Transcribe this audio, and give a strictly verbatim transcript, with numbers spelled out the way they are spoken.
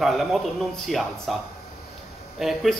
La moto non si alza. Eh, questo